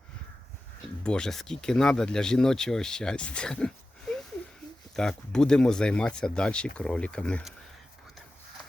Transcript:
Боже, скільки треба для жіночого щастя. Так, будемо займатися далі кроликами.